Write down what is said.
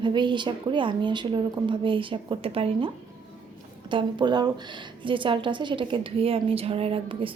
এভাবেই হিসাব করি, আমি আসলে ওরকমভাবে হিসাব করতে পারি না। তো আমি পোলাও যে চালটা আছে সেটাকে ধুয়ে আমি ঝরায় রাখবো।